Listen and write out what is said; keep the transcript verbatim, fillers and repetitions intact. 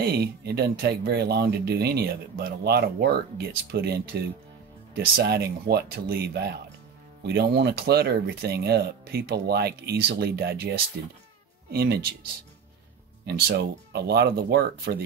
Me, it doesn't take very long to do any of it, but a lot of work gets put into deciding what to leave out. We don't want to clutter everything up. People like easily digested images. And so a lot of the work for the